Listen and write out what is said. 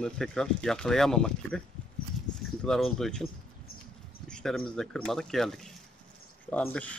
Tekrar yakalayamamak gibi sıkıntılar olduğu için müşterimizi de kırmadık, geldik. Şu an bir